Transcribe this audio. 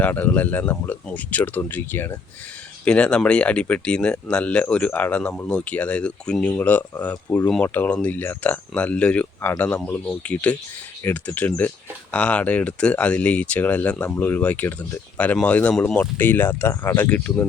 അടകളെല്ലാം നമ്മൾ മുറിച്ചെടുത്തുകൊണ്ടിരിക്കുകയാണ്. പിന്നെ നമ്മുടെ ഈ അടിപ്പെട്ടിയിൽ നിന്ന് നല്ല ഒരു അട നമ്മൾ നോക്കി, അതായത് കുഞ്ഞുങ്ങളോ പുഴു മുട്ടകളൊന്നും ഇല്ലാത്ത നല്ലൊരു അട നമ്മൾ നോക്കിയിട്ട് എടുത്തിട്ടുണ്ട്. ആ അട എടുത്ത് അതിലെ ഈച്ചകളെല്ലാം നമ്മൾ ഒഴിവാക്കിയെടുത്തിട്ടുണ്ട്. പരമാവധി നമ്മൾ മുട്ടയില്ലാത്ത അട കിട്ടുന്നുണ്ട്.